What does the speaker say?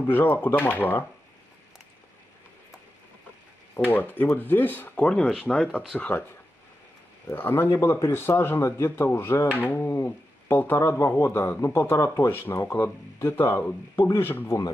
Убежала куда могла. Вот. И вот здесь корни начинают отсыхать. Она не была пересажена где-то уже, ну, полтора-два года. Ну, полтора точно, около где-то, поближе к двум, наверное.